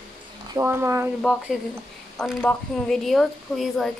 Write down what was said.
If you want more unboxing videos, please like.